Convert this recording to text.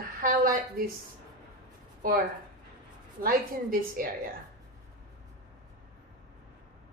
Highlight this or lighten this area.